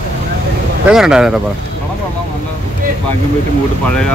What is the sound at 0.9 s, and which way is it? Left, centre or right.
Speech, centre.